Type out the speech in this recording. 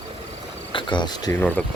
കാസ്റ്റിനോട്.